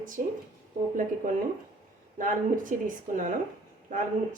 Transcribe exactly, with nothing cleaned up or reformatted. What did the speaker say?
మిర్చి పోపులకి కొన్ని నాలుగు మిర్చి తీసుకున్నాను. నాలుగు మిర్చి.